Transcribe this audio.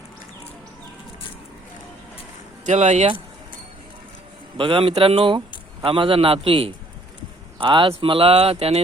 चला या. बघा मित्रांनो, हा माझा नातू आहे. आज मला त्याने.